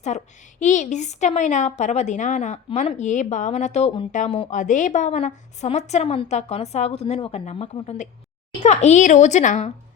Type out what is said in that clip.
ఈ విశిష్టమైన పర్వదినాన మనం ఏ భావనతో ఉంటామో అదే భావన సంవత్సరం అంతా కొనసాగుతుందని ఒక నమ్మకం ఉంటుంది. ఇక ఈ రోజున.